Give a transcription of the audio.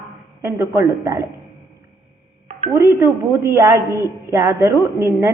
ಎಂದುಕೊಳ್ಳುತ್ತಾಳೆ. ಉರಿದು ಬೂದಿಯಾಗಿಯಾದರೂ ನಿನ್ನ.